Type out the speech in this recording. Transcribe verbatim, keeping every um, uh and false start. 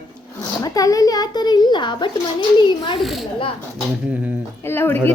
ನಮ್ಮ ತಲೆಯಲ್ಲಿ ಆ ಥರ ಇಲ್ಲ, ಬಟ್ ಮನೆಯಲ್ಲಿ ಮಾಡುದಿಲ್ಲಲ್ಲ. ಹ್ಮ್ ಹ್ಮ್ ಹ್ಮ್ ಎಲ್ಲ ಹುಡುಗಿ.